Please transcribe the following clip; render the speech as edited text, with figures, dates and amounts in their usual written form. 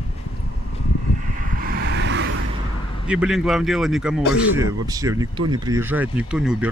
И, блин, главное дело, никому вообще никто не приезжает, никто не убирает.